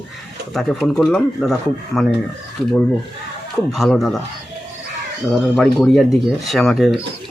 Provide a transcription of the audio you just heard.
তো তাকে ফোন করলাম। দাদা খুব মানে কি বলবো, খুব ভালো দাদা। দাদাটার বাড়ি গড়িয়ার দিকে। সে আমাকে